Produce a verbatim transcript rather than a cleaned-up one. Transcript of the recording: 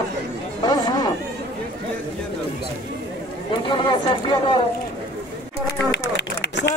इनके लिए सर्टिफिकेट और।